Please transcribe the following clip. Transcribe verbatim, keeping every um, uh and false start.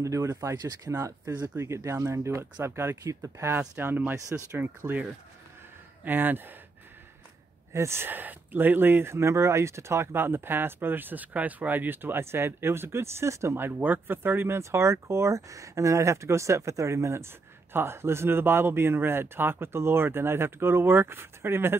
To do it if I just cannot physically get down there and do it, because I've got to keep the paths down to my cistern clear. And it's lately, remember I used to talk about in the past, brothers and sisters in Christ, where I used to, I said it was a good system. I'd work for thirty minutes hardcore, and then I'd have to go sit for thirty minutes, talk, listen to the Bible being read, talk with the Lord. Then I'd have to go to work for thirty minutes.